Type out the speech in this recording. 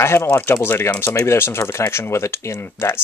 I haven't watched Double Zeta Gundam, so maybe there's some sort of a connection with it in that